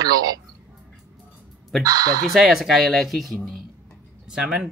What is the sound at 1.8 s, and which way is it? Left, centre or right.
Speech, right.